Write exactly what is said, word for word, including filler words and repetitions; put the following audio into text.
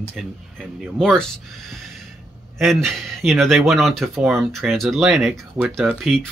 and, and Neil Morse. And, you know, they went on to form Transatlantic with uh, Pete.